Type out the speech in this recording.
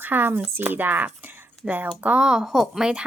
คำ4ดาบ แล้วก็ 6 ไม้เท้า